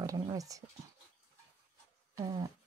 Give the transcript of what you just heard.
വെച്ച്.